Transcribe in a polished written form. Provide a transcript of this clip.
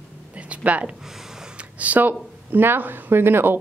That's bad. So now we're gonna open.